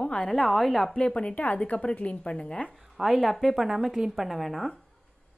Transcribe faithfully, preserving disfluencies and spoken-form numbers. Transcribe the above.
அதனால் oil apply பண்ணிவிட்டு அதுக்கப்புறம் க்ளீன் பண்ணுங்கள். ஆயில் அப்ளை பண்ணாமல் க்ளீன் பண்ண வேணாம்.